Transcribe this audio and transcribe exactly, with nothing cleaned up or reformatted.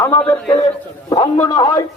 আমাদেরকে ভঙ্গ না হয়।